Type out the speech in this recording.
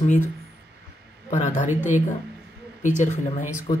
पर आधारित एक फीचर फिल्म है। इसको।